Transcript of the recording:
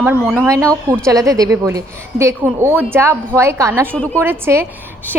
আমার মনে হয় না ও খুর চালাতে দেবে বলে। দেখুন ও যা ভয় কান্না শুরু করেছে।